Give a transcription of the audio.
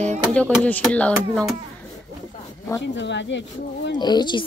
Con cho xin lỗi nó. Ê, chỉ.